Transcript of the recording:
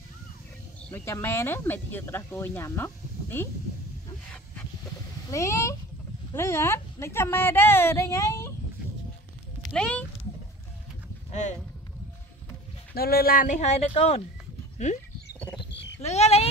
នៅចាំម៉ែណាម៉ែទៅយកទឹកដោះគោញ៉ាំណោះលីលីលឺអត់នៅចាំម៉ែเด้อได้ไงលីអឺនៅលើឡាននេះហើយเด้อกូនលឺលី។